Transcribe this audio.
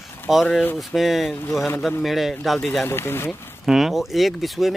और उसमें जो है मतलब मेड़े डाल दी जाए 2-3 दिन। और एक बिसुए में।